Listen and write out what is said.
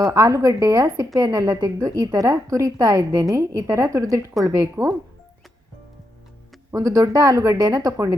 ಆಲೂಗಡ್ಡೆಯ ಸಿಪ್ಪೆಯನ್ನೆಲ್ಲ ತೆಗೆದು ಈ ಥರ ತುರಿತಾ ಇದ್ದೇನೆ. ಈ ಥರ ತುರಿದಿಟ್ಕೊಳ್ಬೇಕು. ಒಂದು ದೊಡ್ಡ ಆಲೂಗಡ್ಡೆಯನ್ನು ತಗೊಂಡಿದ್ದೇನೆ.